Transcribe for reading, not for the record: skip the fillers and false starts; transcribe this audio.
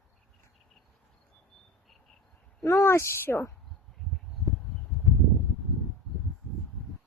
Ну, а що?